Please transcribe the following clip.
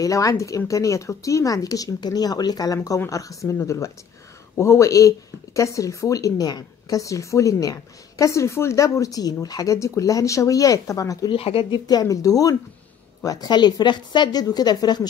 لو عندك إمكانية تحطيه، ما عندكيش إمكانية هقولك على مكون ارخص منه دلوقتي، وهو إيه؟ كسر الفول الناعم. كسر الفول الناعم، كسر الفول ده بروتين، والحاجات دي كلها نشويات. طبعا هتقولي الحاجات دي بتعمل دهون وهتخلي الفراخ تسدد وكده، الفراخ مش.